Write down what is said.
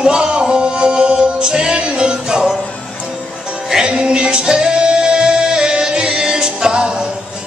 Walks in the garden and his head is bowed.